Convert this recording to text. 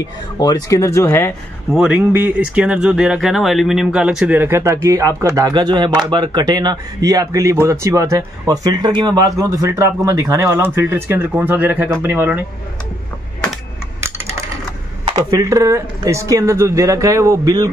और इसके अंदर जो है वो रिंग भी इसके अंदर जो दे रखा है ना वो एल्यूमिनियम का अलग से दे रखा है, ताकि आपका धागा जो है बार बार कटे ना। ये आपके लिए बहुत अच्छी बात है। और फिल्टर की मैं बात करूं तो फिल्टर आपको मैं दिखाने वाला हूं, फिल्टर इसके अंदर कौन सा दे रखा है कंपनी वालों ने। तो फिल्टर इसके अंदर जो दे रखा है वो बिल्कुल।